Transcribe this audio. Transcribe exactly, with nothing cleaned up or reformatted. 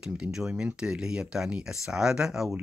كلمة enjoyment اللي هي بتعني السعادة أو.